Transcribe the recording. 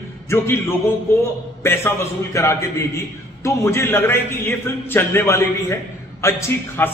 जो कि लोगों को पैसा वसूल करा के देगी। तो मुझे लग रहा है कि ये फिल्म चलने वाली भी है, अच्छी खासी।